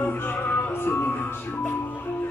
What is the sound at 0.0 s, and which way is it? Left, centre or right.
Music, left.